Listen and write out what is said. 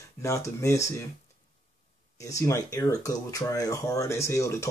Not to mention, it seemed like Erica was trying hard as hell to talk.